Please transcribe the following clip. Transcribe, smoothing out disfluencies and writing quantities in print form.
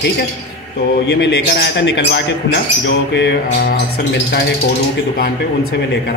ठीक है। तो ये मैं लेकर आया था निकलवा के खुला, जो कि अक्सर मिलता है कोल्हुओं की दुकान पे, उनसे मैं लेकर।